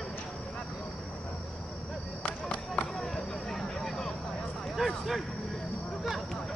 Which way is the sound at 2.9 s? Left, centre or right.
Centre.